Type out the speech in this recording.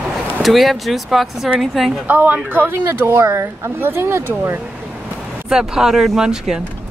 Do we have juice boxes or anything? Oh, I'm closing the door. I'm closing the door. Is that powdered munchkin?